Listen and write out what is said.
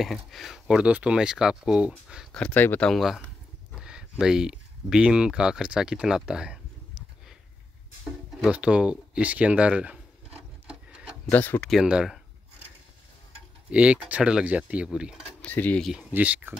हैं। और दोस्तों मैं इसका आपको खर्चा ही बताऊंगा भाई, बीम का खर्चा कितना आता है। दोस्तों इसके अंदर 10 फुट के अंदर एक छड़ लग जाती है पूरी सरिये की, जिस